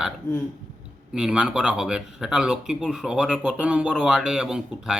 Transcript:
নির্মাণ করা হবে, সেটা লক্ষ্মীপুর শহরের কত নম্বর ওয়ার্ডে এবং কোথায়?